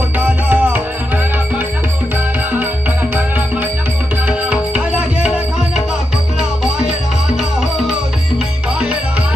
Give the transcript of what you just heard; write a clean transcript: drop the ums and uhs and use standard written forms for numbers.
कोटाला. गेला खानाचा कोटला बाहेर आला हो, दिदी बाहेर.